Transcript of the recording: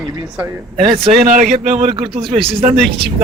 Gibi insan ya. Evet Sayın Hareket Memuru Kurtuluş Bey, sizden de iki çift.